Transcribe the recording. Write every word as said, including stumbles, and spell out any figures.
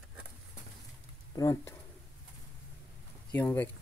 Pronto. Aqui é um